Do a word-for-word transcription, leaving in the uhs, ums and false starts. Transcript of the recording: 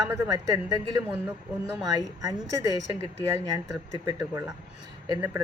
മറ്റെന്തെങ്കിലും ഒന്ന് ഒന്നുമായി അഞ്ച് ദേശം കിട്ടിയാൽ ഞാൻ തൃപ്തിപ്പെട്ടുകൊള്ളാം എന്ന്.